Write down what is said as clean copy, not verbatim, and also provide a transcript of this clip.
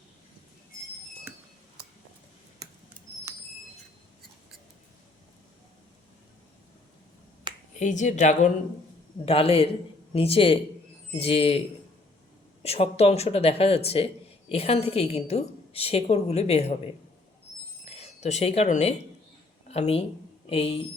এই যে ড্রাগন ডালের নিচে যে শক্ত অংশটা দেখা যাচ্ছে, এখান থেকেই কিন্তু শেকড়গুলি বের হবে। তো সেই কারণে আমি এই